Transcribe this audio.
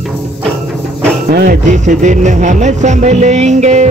हाँ, जिस दिन हम संभलेंगे।